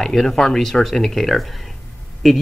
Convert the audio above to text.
Uniform Resource Indicator. It